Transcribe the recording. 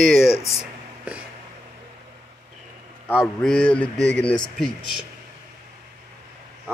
I really digging this peach.